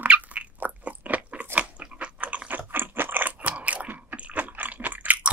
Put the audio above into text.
(no speech)